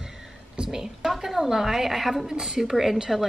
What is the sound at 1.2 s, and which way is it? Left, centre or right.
A woman's voice, centre.